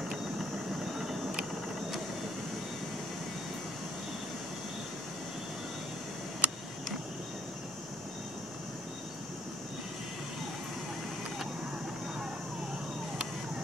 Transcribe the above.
(no speech)